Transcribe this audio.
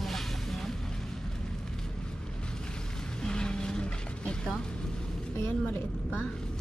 Bulaklak niya. And ito. Ayan, maliit pa.